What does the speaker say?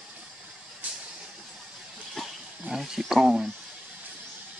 អើជីកមែន។